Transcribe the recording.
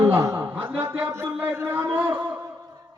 হযরত Abdullah ইবনে আমর।